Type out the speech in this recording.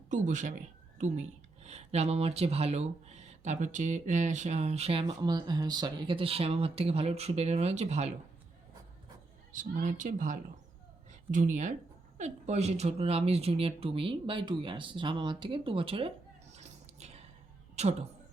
Two বসাবে, to me. Ram আমার চেয়ে ভালো। তারপর হচ্ছে শ্যাম আমার, সরি, এক্ষেত্রে শ্যাম আমার থেকে ভালো, বেটার মানে হচ্ছে ভালো, মানে হচ্ছে ভালো। জুনিয়র, বয়সে ছোটো। Ram is junior to me by 2 years. Ram আমার থেকে 2 বছরের ছোটো।